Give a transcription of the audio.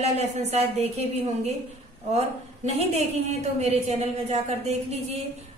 Lesson शायद देखे भी होंगे और नहीं देखे हैं तो मेरे चैनल में जाकर देख लीजिए।